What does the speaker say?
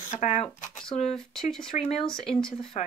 about sort of 2 to 3 mils into the foam.